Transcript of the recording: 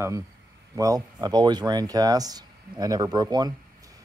Well, I've always ran casts. I never broke one.